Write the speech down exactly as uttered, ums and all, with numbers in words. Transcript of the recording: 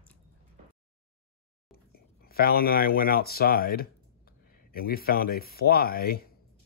Fallon and I went outside and we found a fly.